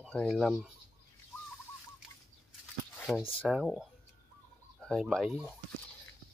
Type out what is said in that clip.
25, 26, 27.